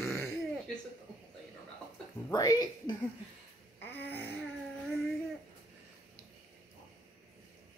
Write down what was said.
She just put the whole thing in her mouth. Right?